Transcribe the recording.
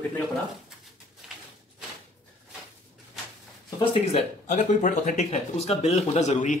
कितने का पड़ा। So first thing is that अगर कोई प्रोडक्ट ऑथेंटिक है तो उसका बिल होना जरूरी।